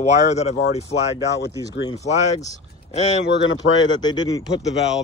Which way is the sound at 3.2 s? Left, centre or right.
Left.